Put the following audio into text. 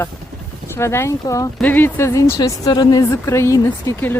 Швиденько. Дивіться з іншої сторони, з України, скільки людей.